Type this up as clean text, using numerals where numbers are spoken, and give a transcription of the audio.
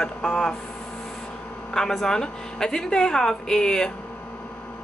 Off Amazon. I think they have a